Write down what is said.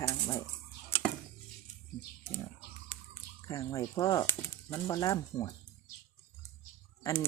ค้างไว้ พี่น้อง ค้างไว้เพราะมันบ่ล่ามหวด อัน